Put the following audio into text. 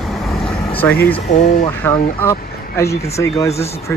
So he's all hung up. As you can see, guys, this is pretty